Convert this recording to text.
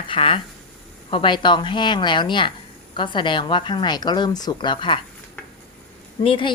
นะคะ พอใบตองแห้งแล้วเนี่ย ก็แสดงว่าข้างในก็เริ่มสุกแล้วค่ะ นี่ถ้า